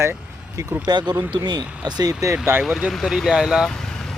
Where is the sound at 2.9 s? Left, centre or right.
Centre.